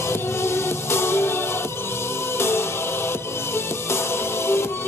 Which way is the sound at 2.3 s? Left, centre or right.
Left.